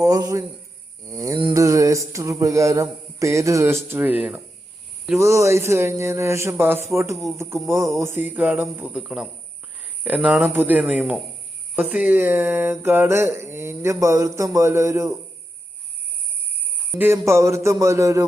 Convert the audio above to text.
Foreign register പ്രകാരം പേര് register ചെയ്യണം. 20 വയസ്സ് കഴിഞ്ഞതിന് ശേഷം പാസ്പോർട്ട് പുതുക്കുമ്പോൾ OC കാർഡും പുതുക്കണം എന്നാണ് പുതിയ നിയമം. OC card Indian പൗരത്വം പോലെ ഒരു.